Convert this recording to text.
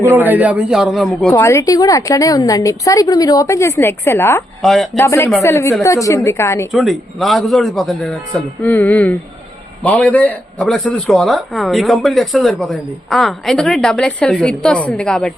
550 నుంచి 600 అమ్ముకోవచ్చు. క్వాలిటీ కూడా అట్లనే ఉందండి. సార్, ఇప్పుడు మీరు ఓపెన్ చేసిన XL? Double XL with వచ్చింది కానీ. చూడండి, నాకు చూడండి, ఎక్సెల్. మామూలుగా అయితే డబుల్ ఎక్సెల్ తీసుకోవాలా, ఈ కంపెనీ ఎక్సెల్ సరిపోతాయండి. ఎందుకంటే double XL with వస్తుంది కాబట్టి.